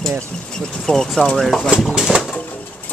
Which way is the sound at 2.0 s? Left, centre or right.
Centre.